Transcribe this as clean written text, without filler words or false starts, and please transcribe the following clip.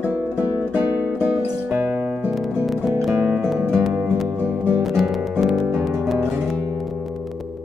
(no speech)